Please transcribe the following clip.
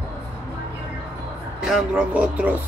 Alejandro, a votros.